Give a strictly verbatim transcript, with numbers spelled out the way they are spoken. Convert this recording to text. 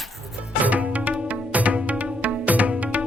(no speech)